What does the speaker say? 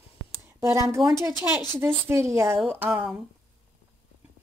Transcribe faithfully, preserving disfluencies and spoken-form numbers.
But I'm going to attach to this video um,